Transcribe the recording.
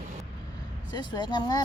สวยๆงามๆ